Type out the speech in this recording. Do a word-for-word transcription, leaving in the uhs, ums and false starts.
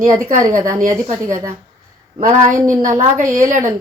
నీ అధికారి కదా, నీ అధిపతి కదా. మరి ఆయన నిన్ను అలాగా ఏలాడు.